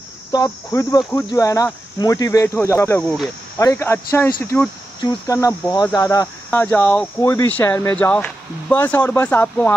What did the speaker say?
तो आप खुद ब खुद जो है ना मोटिवेट हो जाओ लगोगे। और एक अच्छा इंस्टीट्यूट चूज़ करना बहुत ज़्यादा, जाओ कोई भी शहर में जाओ, बस और बस आपको वहाँ।